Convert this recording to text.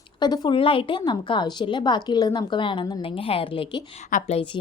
അപ്പോൾ ഇത് ഫുള്ളായിട്ട് നമുക്ക് ആവശ്യമില്ല. ബാക്കിയുള്ളത് നമുക്ക് വേണമെന്നുണ്ടെങ്കിൽ ഹെയറിലേക്ക് അപ്ലൈ ചെയ്യാം.